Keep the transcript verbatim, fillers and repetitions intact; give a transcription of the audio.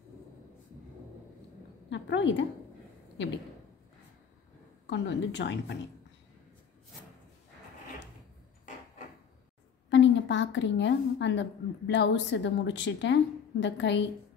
அப்புறம் இதை எப்படி கொண்டு வந்து ஜாயின் பண்ணி இப்போ நீங்கள் பார்க்குறீங்க அந்த ப்ளவுஸ் இதை முடிச்சிட்டேன். இந்த கை.